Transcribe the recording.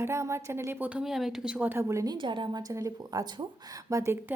যারা আমার চ্যানেলে, প্রথমেই আমি একটু কিছু কথা বলে নিই, যারা আমার চ্যানেলে আছো বা দেখতে।